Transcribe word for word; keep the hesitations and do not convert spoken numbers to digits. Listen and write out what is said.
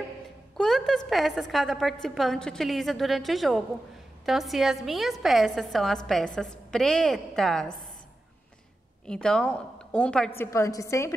Quantas peças cada participante utiliza durante o jogo. Então, se as minhas peças são as peças pretas, então um participante sempre